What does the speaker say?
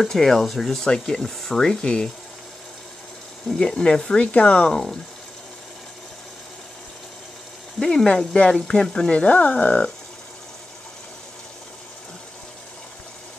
Tails are just like getting freaky. Getting their freak on. They Mac Daddy pimping it up.